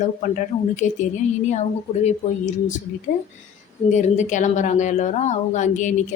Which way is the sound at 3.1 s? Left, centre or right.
Left.